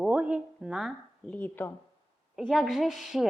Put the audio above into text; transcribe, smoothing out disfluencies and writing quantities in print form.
На літо. Як же ще?